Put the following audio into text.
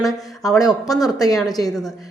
അവളെ ഒപ്പം നിർത്തുകയാണ് ചെയ്തത്.